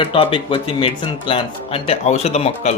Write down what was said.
Topic వచ్చి medicine plants అంటే ఔషధ మొక్కలు.